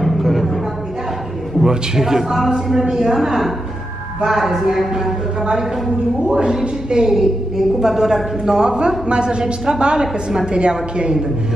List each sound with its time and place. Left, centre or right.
0.0 s a sound: centre
1.6 s a woman's voice: centre
6.3 s a woman's voice: centre
7.1 s a woman's voice: centre